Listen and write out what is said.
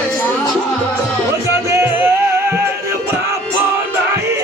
ও যাদের বাপ নাই।